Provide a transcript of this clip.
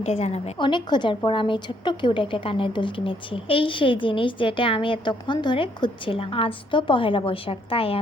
জানাবেন। অনেক খোঁজার পর আমি ছোট্ট কিউট একটা কানের দুল কিনেছি। এই সেই জিনিস যেটা আমি এতক্ষণ ধরে খুঁজছিলাম। আজ তো পহেলা বৈশাখ, তাই।